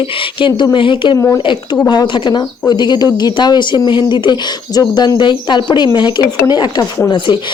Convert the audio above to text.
কিন্তু মেহেকের মন একটুকু ভালো থাকে না। ওইদিকে তো গীতাও এসে মেহেন্দিতে যোগদান দেয়। তারপরে মেহেকের ফোনে একটা ফোন আসে।